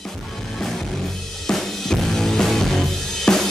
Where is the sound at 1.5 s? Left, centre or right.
Centre.